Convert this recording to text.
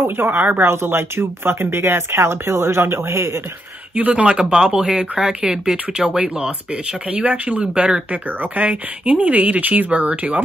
Your eyebrows are like two fucking big ass caterpillars on your head. You looking like a bobblehead, crackhead bitch with your weight loss, bitch. Okay, you actually look better thicker, okay? You need to eat a cheeseburger or two. I'm